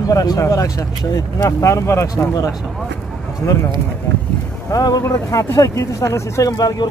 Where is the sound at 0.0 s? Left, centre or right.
Left.